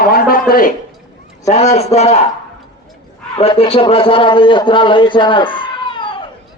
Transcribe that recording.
123 channels ద్వారా ప్రత్యక్ష ప్రసారం అందజేస్తున్న లైవ్ ఛానల్స్.